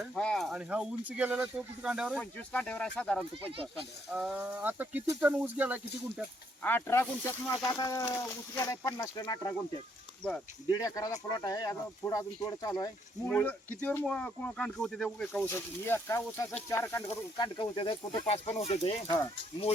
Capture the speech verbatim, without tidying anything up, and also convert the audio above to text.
हा. आणि हा उंच गेलेला आहे तो किती कांड्यावर आहे? पंचवीस कांड्यावर आहे साधारण तो, पंचवीस कांड्यावर. अं, आता किती टन ऊस गेला, किती गुंठ्यात? अठरा गुंठ्यात माझा आता ऊस गेलाय पन्नास टन अठरा गुंठ्यात. बर. दीड एकराचा प्लॉट आहे, आता पुढे अजून तोड चालू आहे. मुळी कितीवर कांडकं होते त्या एका ऊसाचं? एका ऊसाचं चार कांडक कांडकं होते ते, कुठं पाच पण होते ते. हा. मुळी.